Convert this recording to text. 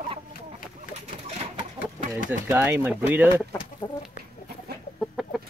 There's a guy, my breeder.